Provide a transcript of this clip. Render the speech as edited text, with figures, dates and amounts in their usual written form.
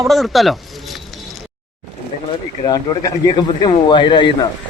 അവിടെ നിർത്താലോ. എന്തെങ്കിലും ഗ്രാൻഡോട് കറങ്ങിയൊക്കെ 3000 ആയിരുന്നാ.